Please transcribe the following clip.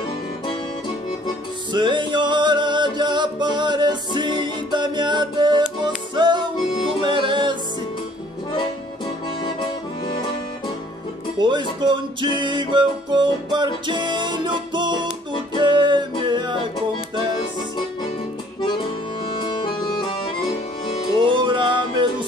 Senhora de Aparecida, minha devoção tu merece, pois contigo eu compartilho tudo que me acontece. Por abençoar.